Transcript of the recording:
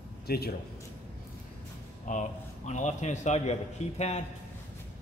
Digital. On the left-hand side, you have a keypad.